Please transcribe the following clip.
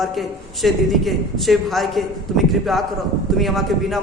সেই দিদিকে, সেই ভাইকে তুমি কৃপা করো। তুমি আমাকে বিনা।